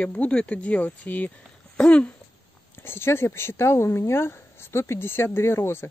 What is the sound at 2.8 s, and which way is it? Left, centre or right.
Speech, left.